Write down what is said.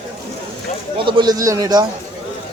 কত বলে দিলেন এটা?